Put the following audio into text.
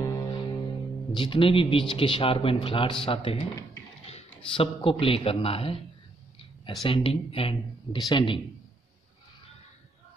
जितने भी बीच के sharp and flats आते हैं सबको प्ले करना है, ascending and descending.